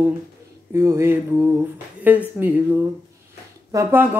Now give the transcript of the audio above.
You able for yes me, Lord. Papa.